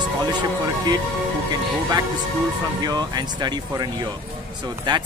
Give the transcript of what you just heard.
Scholarship for a kid who can go back to school from here and study for a year. So that's